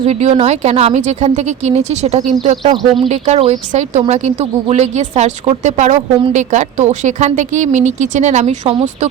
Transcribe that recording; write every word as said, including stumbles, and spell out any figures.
Video নয়, কেন আমি যেখান থেকে কিনেছি সেটা কিন্তু একটা home decker website. তোমরা কিন্তু গুগলে গিয়ে সার্চ করতে পারো হোম ডেকার। তো সেখান থেকেই মিনি কিচেনের আমি সমস্ত।